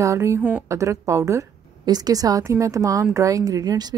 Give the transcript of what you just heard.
डाल रही हूँ अदरक पाउडर। इसके साथ ही मैं तमाम ड्राई इंग्रेडिएंट्स भी।